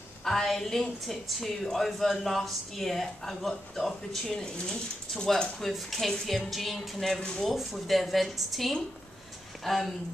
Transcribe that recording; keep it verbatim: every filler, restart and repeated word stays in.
I linked it to over last year, I got the opportunity to work with K P M G in Canary Wharf with their events team. Um,